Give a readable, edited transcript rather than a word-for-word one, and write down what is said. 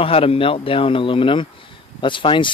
How to melt down aluminum. Let's find